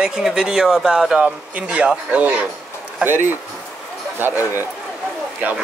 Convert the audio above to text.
Making a video about India. Oh, very that.